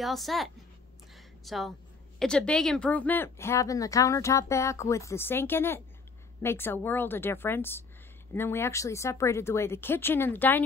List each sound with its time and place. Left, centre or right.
0.0 s a woman's voice: centre
1.1 s a sound: centre
2.1 s speech: centre